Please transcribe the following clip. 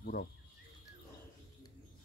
ঘুরাও।